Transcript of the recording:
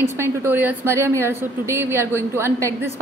Tutorials, Mariam here. So today we are going to unpack this.